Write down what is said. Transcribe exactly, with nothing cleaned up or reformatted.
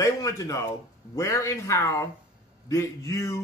They want to know where and how did you